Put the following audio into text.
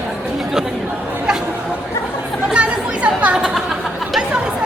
Magkano po isang pack? Ay, sorry, sorry.